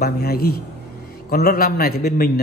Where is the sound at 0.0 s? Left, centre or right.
Left.